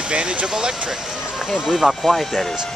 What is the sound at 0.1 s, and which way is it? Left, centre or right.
Speech, centre.